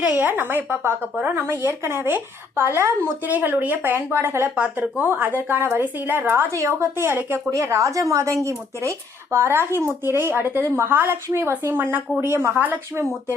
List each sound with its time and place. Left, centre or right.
0.2 s a woman's voice: right
1.4 s speech: right
4.5 s a woman's voice: centre
6.6 s speech: right
7.5 s speech: right
12.2 s speech: right